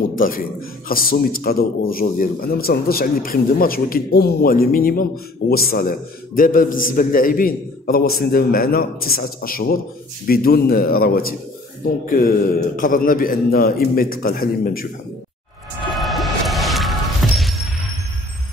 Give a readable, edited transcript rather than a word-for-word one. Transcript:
الموظفين خاصهم يتقاضوا الأجور ديالهم. أنا ما تنهضرش على les primes de match، ولكن au moins le minimum هو ال salaire. دابا بالنسبة للاعبين راه واصلين دابا معنا 9 أشهر بدون رواتب، donc قررنا بان اما يتلقى الحل اما نمشيو بحالنا.